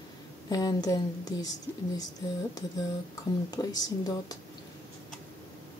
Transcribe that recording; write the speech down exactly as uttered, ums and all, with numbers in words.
And then this, this the, the, the common placing dot.